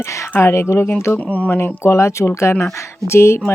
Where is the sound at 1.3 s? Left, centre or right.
Left.